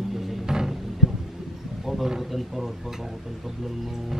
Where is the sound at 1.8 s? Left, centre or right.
Centre.